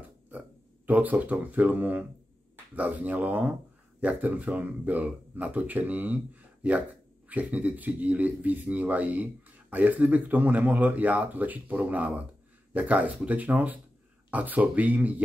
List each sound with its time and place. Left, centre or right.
0.8 s speech: right